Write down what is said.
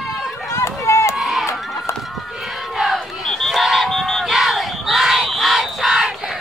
You know you should yell it like a Charger.